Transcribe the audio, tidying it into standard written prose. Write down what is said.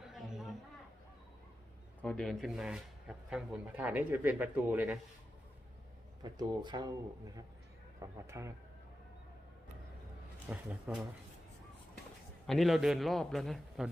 ก็เดินขึ้นมาครับข้างบนพระธาตุนี่จะเป็นประตูเลยนะ ประตูเข้านะครับ ของพระธาตุ แล้วก็ อันนี้เราเดินรอบแล้วนะเรา